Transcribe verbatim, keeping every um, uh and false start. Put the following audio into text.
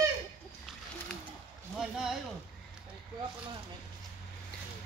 No hay nada ahí, vos.